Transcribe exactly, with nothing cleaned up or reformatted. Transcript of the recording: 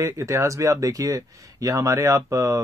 इतिहास भी आप देखिए या हमारे आप।